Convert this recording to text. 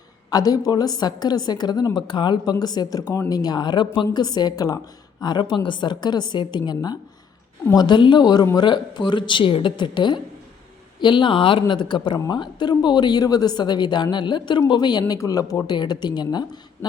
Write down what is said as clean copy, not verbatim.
அதே போல் சர்க்கரை சேர்க்குறது நம்ம கால் பங்கு சேர்த்துருக்கோம். நீங்கள் அரை பங்கு சேர்க்கலாம். அரை பங்கு சர்க்கரை சேர்த்திங்கன்னா முதல்ல ஒரு முறை பொரித்து எடுத்துட்டு எல்லாம் ஆறுனதுக்கப்புறமா திரும்ப ஒரு 20% அனலில் திரும்பவும் எண்ணெய்க்குள்ளே போட்டு எடுத்திங்கன்னா.